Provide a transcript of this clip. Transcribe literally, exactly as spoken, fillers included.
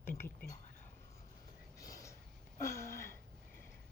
เป็นพิษพี่น้อง.